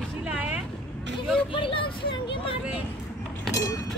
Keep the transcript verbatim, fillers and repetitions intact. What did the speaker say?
Vigila, eh? ऊपर लोग छलांगे मारते।